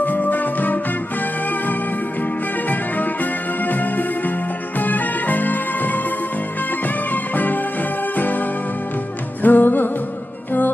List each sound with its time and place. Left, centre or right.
0.0 s music: left
2.7 s music: left
7.1 s music: left